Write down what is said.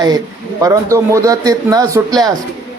आहेत. परंतु मुदतीत न सुटल्यास.